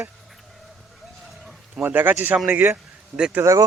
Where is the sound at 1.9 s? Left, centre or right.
Right.